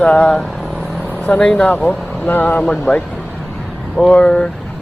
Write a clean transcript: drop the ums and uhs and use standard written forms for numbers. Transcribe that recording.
Sanay na ako na magbike or